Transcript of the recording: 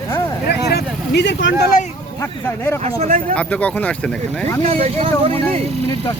এরা নিজের কন্ট্রোলেই থাকতে চায় না, এরকম অবস্থা। আপনি কখন আসছেন এখানে? আমি এই তো মনে হয় মিনিট 10।